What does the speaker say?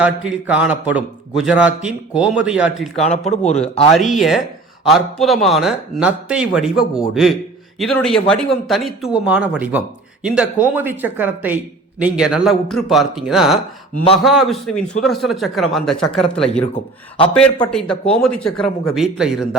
ஆற்றில் காணப்படும், குஜராத்தின் கோமதி ஆற்றில் காணப்படும் ஒரு அரிய அற்புதமான நத்தை வடிவ ஓடு. இதனுடைய வடிவம் தனித்துவமான வடிவம். இந்த கோமதி சக்கரத்தை நீங்க நல்லா உற்று பார்த்தீங்கன்னா மகாவிஷ்ணுவின் சுதர்சன சக்கரம் அந்த சக்கரத்தில் இருக்கும். அப்பேற்பட்ட இந்த கோமதி சக்கரம் உங்க வீட்டில் இருந்தால்